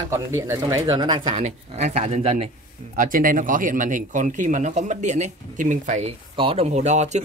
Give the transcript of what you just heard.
Còn điện ở trong đấy, giờ nó đang xả này, đang xả dần dần này. Ở trên đây nó có hiện màn hình, còn khi mà nó có mất điện ấy thì mình phải có đồng hồ đo trước.